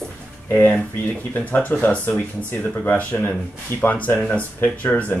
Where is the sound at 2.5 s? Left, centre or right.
Left.